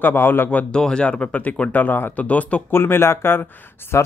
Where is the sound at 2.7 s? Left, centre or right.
Left.